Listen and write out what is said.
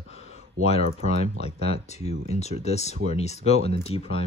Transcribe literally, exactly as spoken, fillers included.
Wide R prime like that to insert this where it needs to go, and then D prime.